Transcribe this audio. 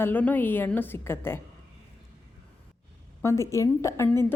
ಅಲ್ಲೂ ಈ ಹಣ್ಣು ಸಿಕ್ಕತ್ತೆ. ಒಂದು 8 ಹಣ್ಣಿಂದು.